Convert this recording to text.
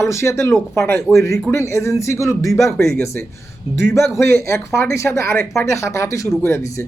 মালয়েশিয়াতে লোক পাঠায়, ওই রিক্রুটিং এজেন্সিগুলো দুই ভাগ হয়ে গেছে। দুই ভাগ হয়ে এক পার্টির সাথে আরেক পার্টি হাতাহাতি শুরু করে দিছে।